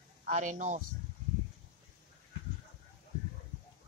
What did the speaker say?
Arenosa.